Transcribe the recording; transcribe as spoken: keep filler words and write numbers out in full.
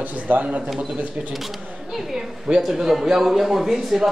Macie zdanie na temat ubezpieczeń? Nie wiem. Bo ja to wiadomo, ja, ja mam więcej lat.